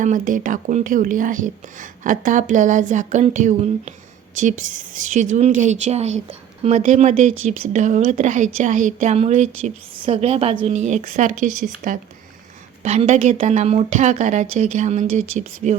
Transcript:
मध्ये टाकून ठेवली आहेत. आता आपल्याला झाकण ठेवून चिप्स शिजवून घ्यायचे आहेत. मध्ये मध्ये चिप्स ढवळत राहायचे आहे, त्यामुळे चिप्स सगळ्या बाजूनी एकसारखे शिजतात. भांडं घेताना मोठ्या आकाराचे घ्या, म्हणजे चिप्स.